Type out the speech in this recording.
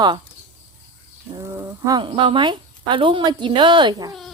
เออ ฮ้องเบาไหม ป้าลุงมากินเด้อค่ะ